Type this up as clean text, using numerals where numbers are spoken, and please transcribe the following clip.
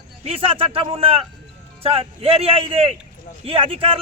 Pisa చట్టం ఉన్న area ఇది. ఈ అధికారుల.